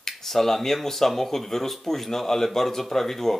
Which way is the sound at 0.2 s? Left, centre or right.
Centre.